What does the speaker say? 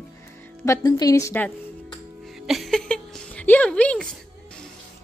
But don't finish that. You have wings!